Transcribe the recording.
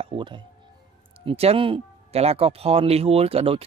អួតហើយ។ អញ្ចឹងកីឡាករផនលីហួរក៏ដូច